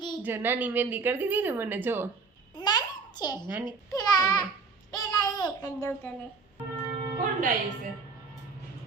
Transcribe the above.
જો નાની મહેંદી કરી દીધી ને મને, જો. નાની છે. નાની. પેલા પેલા એ કરી દઉં તને. કોણ ડાયું છે?